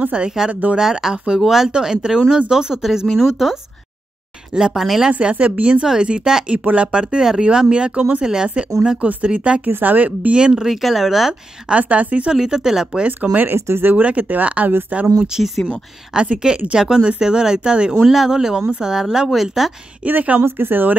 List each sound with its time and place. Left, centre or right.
0.1 s speech: right
0.7 s speech: centre
4.6 s speech: centre
5.2 s speech: right
9.7 s speech: right
10.3 s speech: centre
11.7 s speech: right
12.3 s speech: centre
13.0 s speech: right
13.6 s speech: right
14.0 s speech: right
15.3 s speech: centre
20.1 s speech: right
20.4 s speech: right